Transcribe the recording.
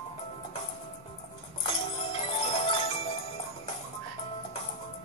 (no speech)